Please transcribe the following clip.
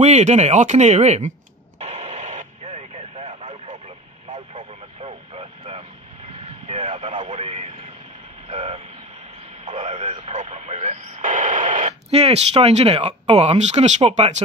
Weird, isn't it? I can hear him. Yeah, he gets out, no problem. No problem at all. But, yeah, I don't know what it is. I don't know if there's a problem with it. Yeah, it's strange, isn't it? All right, I'm just going to swap back to